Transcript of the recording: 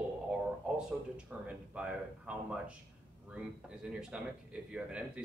Are also determined by how much room is in your stomach. If you have an empty